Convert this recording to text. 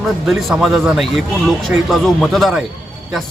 दलित समाजाचा नाही, एकूण लोकशाहीतला जो मतदार आहे त्या.